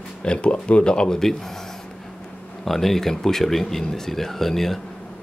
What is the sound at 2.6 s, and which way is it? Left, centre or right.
Speech, centre.